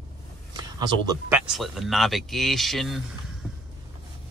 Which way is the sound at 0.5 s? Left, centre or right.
Centre.